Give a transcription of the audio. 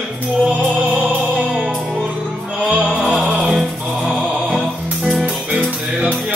Cuor, mamma, solo per te la mia.